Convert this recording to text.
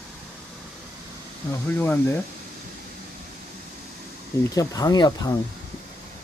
아, 훌륭한데? 이게 그냥 방이야, 방.